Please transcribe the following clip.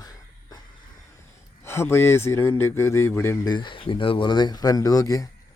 അപ്പോൾ AC-യുടെ വിൻഡൊക്കെ ഇത് ഇവിടെ ഉണ്ട്. പിന്നെ അതുപോലെ ഫ്രണ്ട് നോക്കിയേ.